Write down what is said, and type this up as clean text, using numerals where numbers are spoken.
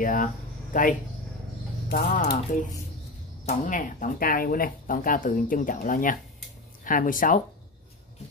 Cây có cái tổng nha, tổng cao của này, tổng cao từ chân chậu lên nha, 26.